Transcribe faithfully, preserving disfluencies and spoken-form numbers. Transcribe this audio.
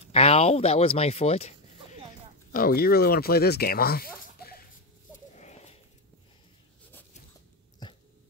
Ow, that was my foot. Oh, you really want to play this game, huh?